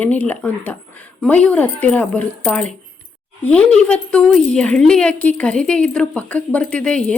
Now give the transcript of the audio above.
ಏನಿಲ್ಲ ಅಂತ ಮಯೂರ್ ಹತ್ತಿರ ಬರುತ್ತಾಳೆ. ಏನಿವತ್ತು ಈ ಹಳ್ಳಿ ಅಕ್ಕಿ ಕರೀದೇ ಇದ್ರೂ ಪಕ್ಕಕ್ಕೆ ಬರ್ತಿದೆ.